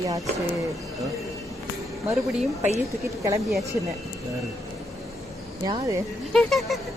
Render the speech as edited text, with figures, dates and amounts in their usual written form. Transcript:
ஆச்சு, மறுபடியும் பைய தூக்கிட்டு கிளம்பியாச்சுன்னு. யாரு?